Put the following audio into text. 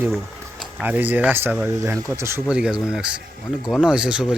আর এই যে রাস্তা বাড়ি দেখেন কত সুপারি গাছ বানিয়ে রাখছে, অনেক ঘন হয়েছে সুপারি।